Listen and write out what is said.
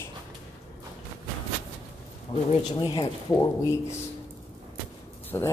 We originally had 4 weeks, so that.